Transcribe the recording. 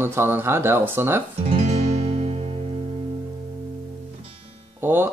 Ta den her, det er også en F. Og